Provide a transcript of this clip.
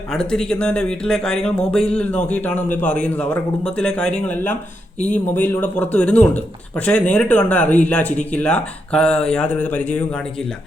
അടുത്തിരിക്കുന്നവന്റെ വീട്ടിലെ കാര്യങ്ങൾ മൊബൈലിൽ നോക്കിയിട്ടാണ് നമ്മളിപ്പോൾ അറിയുന്നത്. അവരുടെ കുടുംബത്തിലെ കാര്യങ്ങളെല്ലാം ഈ മൊബൈലിലൂടെ പുറത്ത് വരുന്നുമുണ്ട്. പക്ഷേ നേരിട്ട് കണ്ടാൽ അറിയില്ല, ചിരിക്കില്ല, യാതൊരുവിധ പരിചയവും കാണിക്കില്ല.